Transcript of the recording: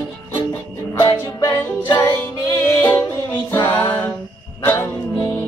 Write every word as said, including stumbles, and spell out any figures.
อาจจะเป็นใจนี้ไม่มีทางนั้นมี